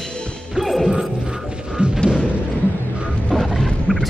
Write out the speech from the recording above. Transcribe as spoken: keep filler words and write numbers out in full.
Go!